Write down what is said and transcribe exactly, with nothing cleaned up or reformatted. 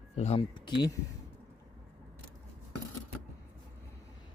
Lampki.